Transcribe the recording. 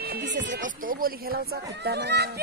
विशेषले कस्तो गोली खेलाउँछ खुट्टामा।